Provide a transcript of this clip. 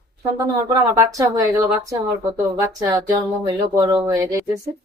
সন্তান হওয়ার পর আমার বাচ্চা হয়ে গেল। বাচ্চা হওয়ার পর তো বাচ্চা জন্ম হইলো, বড় হয়ে যাইতেছে।